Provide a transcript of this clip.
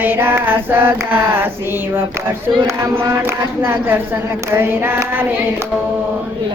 કર્યા સદા શિવ, પરશુરામ નાથના દર્શન કર્યા રે લોલ.